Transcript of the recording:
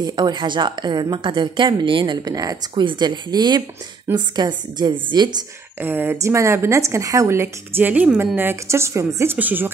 أول حاجة المقادير كاملين البنات: كويس ديال الحليب، نص كاس ديال الزيت. ديما أنا البنات كنحاول les cakes ديالي ما نكثرش فيهم الزيت باش يجيو.